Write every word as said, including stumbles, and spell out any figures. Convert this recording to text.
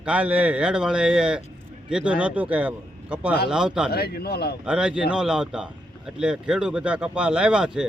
કાલે હેડવાળાએ કીધું નહોતું કે કપાસ લાવતા નહીં, હરાજી ન લાવતા, એટલે ખેડૂત બધા કપાસ લાવ્યા છે.